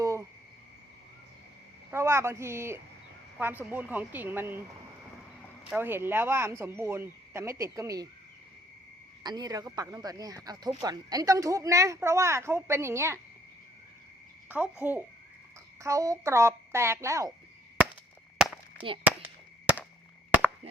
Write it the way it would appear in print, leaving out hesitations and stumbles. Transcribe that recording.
เพราะว่าบางที ความสมบูรณ์ของกิ่งมัน เราเห็นแล้วว่ามันสมบูรณ์แต่ไม่ติดก็มี อันนี้เราก็ปักลงแบบนี้เอาทุบก่อน อันนี้ต้องทุบนะ เพราะว่าเขาเป็นอย่างเงี้ย เขาผุ เขากรอบแตกแล้ว เนี่ย